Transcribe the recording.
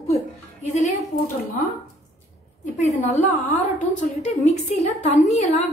உப்பு இதுலேயே போட்டுடலாம். இப்போ இது நல்லா ஆறட்டும்னு சொல்லிட்டு மிக்சியில் தண்ணியெல்லாம்.